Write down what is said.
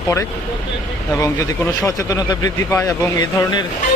পড়ে এবং যদি কোনো সচেতনতা বৃদ্ধি পায় এবং এ ধরনের।